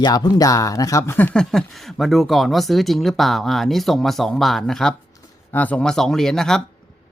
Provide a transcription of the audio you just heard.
อย่าเพิ่งด่านะครับ มาดูก่อนว่าซื้อจริงหรือเปล่านี่ส่งมา 2 บาทนะครับ ส่งมา 2 เหรียญนะครับ